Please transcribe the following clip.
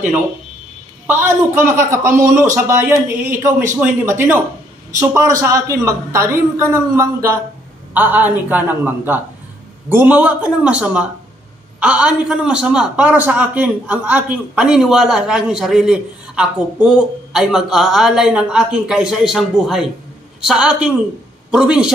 Matino, paano ka makakapamuno sa bayan, eh, ikaw mismo hindi matino? So para sa akin, magtanim ka ng mangga, aani ka ng mangga. Gumawa ka ng masama, aani ka ng masama. Para sa akin, ang aking paniniwala sa aking sarili, ako po ay mag-aalay ng aking kaisa-isang buhay sa aking probinsya.